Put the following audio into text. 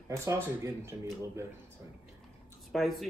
That sauce is getting to me a little bit. It's like spicy.